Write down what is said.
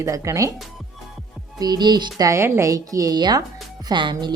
ചെയ്തേക്കണേ. വീഡിയോ ഇഷ്ടമായാൽ ലൈക്ക് ചെയ്യുക, ഫാമിലി.